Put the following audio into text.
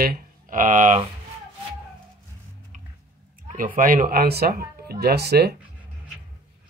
Your final answer, just say.